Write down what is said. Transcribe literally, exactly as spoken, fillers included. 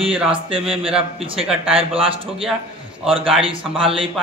रास्ते में मेरा पीछे का टायर ब्लास्ट हो गया और गाड़ी संभाल नहीं पाया।